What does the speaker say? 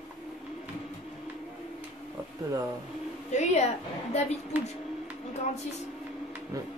Hop là. T'as vu, il y a David Puig en 46.